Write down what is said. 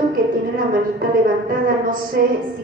Que tiene la manita levantada, no sé si